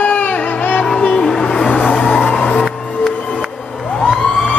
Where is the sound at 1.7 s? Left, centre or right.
Left.